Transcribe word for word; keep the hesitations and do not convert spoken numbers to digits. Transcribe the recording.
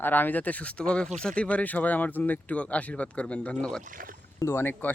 আর আমি যাতে সুস্থভাবে পৌঁছাতেই পারি, সবাই আমার জন্য একটু আশীর্বাদ করবেন। ধন্যবাদ। বন্ধু, অনেক কষ্ট।